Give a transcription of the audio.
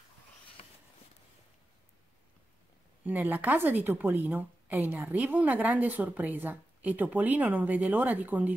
Nella casa di Topolino è in arrivo una grande sorpresa e Topolino non vede l'ora di condividere.